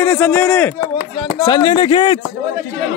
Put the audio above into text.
संजीवनी संजीवनी खींच।